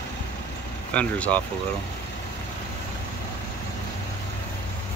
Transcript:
Fender's off a little.